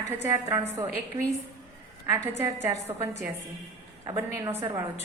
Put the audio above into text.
8321, 8485, આ બંનેનો સરવાળો.